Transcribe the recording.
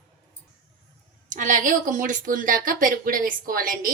అలాగే ఒక 3 స్పూన్ దాకా పెరుగు కూడా వేసుకోవాలండి.